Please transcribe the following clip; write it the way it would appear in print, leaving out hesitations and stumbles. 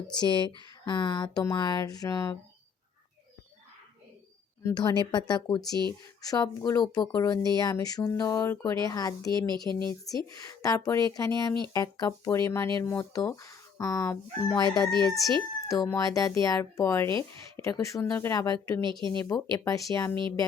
হচ্ছে তোমার ধনেপাতা কুচি, সবগুলো উপকরণ দিয়ে আমি সুন্দর করে হাত দিয়ে মেখে নিচ্ছি। তারপরে এখানে আমি 1 কাপ পরিমাণের মতো ময়দা দিয়েছি। তো ময়দা দেওয়ার পরে এটাকে সুন্দর করে আবার একটু মেখে নেব। এপাশে আমি।